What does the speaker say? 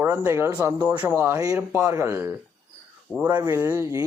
குழந்தைகள் சந்தோஷமாக இருப்பார்கள். உறவில்.